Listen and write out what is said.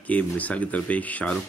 कि मिसाल के तौर पे शाहरुख।